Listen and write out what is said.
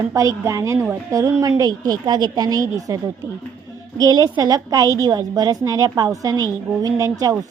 पारंपरिक गाण्यांवर तरुण मंडळी ठेका घेतानाही दिसत होते. गेले सलग काही दिवस बरसणाऱ्या पावसानेही गोविंदांच्या.